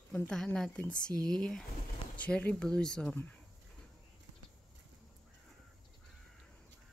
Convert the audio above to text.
Puntahan natin si Cherry Blossom.